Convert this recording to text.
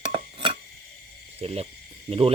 เสร็จแล้วเมนู